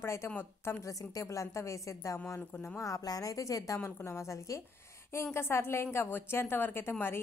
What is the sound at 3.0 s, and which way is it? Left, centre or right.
Speech, left.